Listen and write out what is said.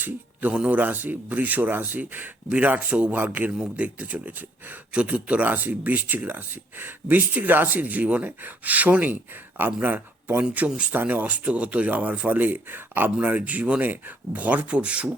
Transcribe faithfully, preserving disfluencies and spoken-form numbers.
ধনু রাশি, বৃষ রাশি বিরাট সৌভাগ্যের মুখ দেখতে চলেছে। চতুর্থ রাশি বৃশ্চিক রাশি। বৃশ্চিক রাশির জীবনে শনি আপনার পঞ্চম স্থানে অস্তগত যাওয়ার ফলে আপনার জীবনে ভরপুর সুখ।